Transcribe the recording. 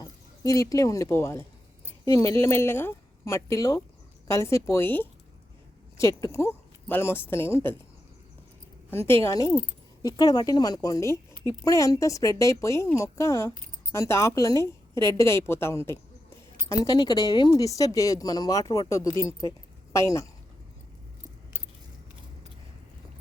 ఇది ఇట్లే ఉండిపోవాలి. ఇది మెల్లమెల్లగా మట్టిలో కలిసిపోయి చెట్టుకు బలం వస్తూనే ఉంటుంది. అంతేగాని ఇక్కడ పట్టినామనుకోండి, ఇప్పుడే అంత స్ప్రెడ్ అయిపోయి మొక్క అంత ఆకులన్నీ రెడ్గా అయిపోతూ ఉంటాయి. అందుకని ఇక్కడ ఏం డిస్టర్బ్ చేయొద్దు, మనం వాటర్ పట్టొద్దు దీనిపై పైన.